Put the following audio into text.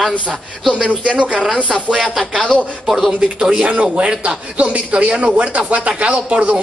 Don Venustiano Carranza fue atacado por don Victoriano Huerta. Don Victoriano Huerta fue atacado por don